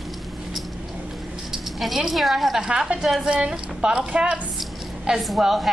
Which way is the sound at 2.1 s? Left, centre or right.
Centre.